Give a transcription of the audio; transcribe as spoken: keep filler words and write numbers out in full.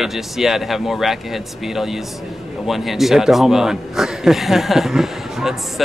Yeah, to have more racket head speed, I'll use a one-hand shot as You hit the home well. run. Yeah, that's.